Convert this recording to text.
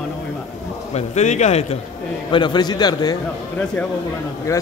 No voy más. Bueno, te dedicas a esto. Bueno, felicitarte, ¿eh? No, gracias a vos por la nota. Gracias.